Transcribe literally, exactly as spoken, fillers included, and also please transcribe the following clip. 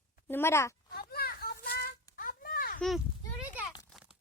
Numara. Abla, abla, abla. Hı. Dur.